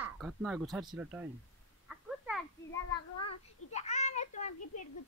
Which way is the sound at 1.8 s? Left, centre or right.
Centre.